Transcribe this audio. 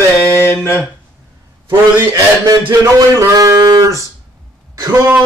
For the Edmonton Oilers,